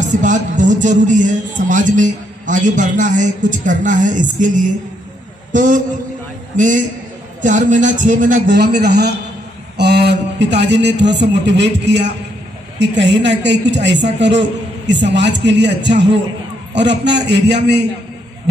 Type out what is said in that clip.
आशीर्वाद बहुत ज़रूरी है, समाज में आगे बढ़ना है, कुछ करना है इसके लिए। तो मैं 4 महीना 6 महीना गोवा में रहा और पिताजी ने थोड़ा सा मोटिवेट किया कि कहीं ना कहीं कुछ ऐसा करो कि समाज के लिए अच्छा हो और अपना एरिया में।